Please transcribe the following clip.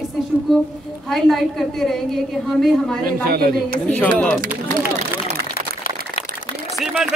इस इशू को हाईलाइट करते रहेंगे कि हमें हमारे इलाके में ये सीमेंट।